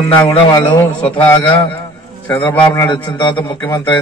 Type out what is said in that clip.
ఉన్నా కూడా వాళ్ళు స్వతహాగా చంద్రబాబు నాయుడు వచ్చిన తర్వాత ముఖ్యమంత్రి.